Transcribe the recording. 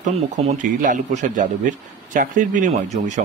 মুখ্যমন্ত্রী লালু প্রসাদ যাদবের চাকরির বিনিময়ে জমি।